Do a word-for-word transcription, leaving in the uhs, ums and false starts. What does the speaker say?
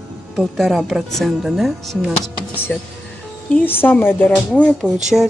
Полтора процента, да, семнадцать пятьдесят. И самое дорогое получается.